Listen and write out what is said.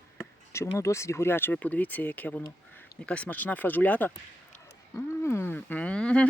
Чи воно досить горяче? Ви подивіться, яке воно. Яка смачна фажулята. М.